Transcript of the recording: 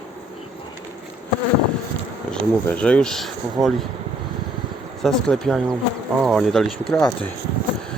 Także mówię, że już powoli zasklepiają. O, nie daliśmy kraty.